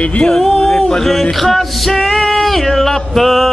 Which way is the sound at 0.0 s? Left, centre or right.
Left.